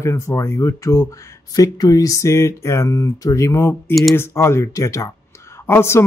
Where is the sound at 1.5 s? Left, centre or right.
Left.